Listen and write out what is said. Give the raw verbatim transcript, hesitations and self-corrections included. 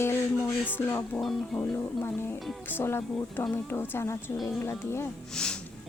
তেল, মরিচ, লবণ, হলুদ, মানে ছোলা বুট, টমেটো, চানাচুর এগুলো দিয়ে।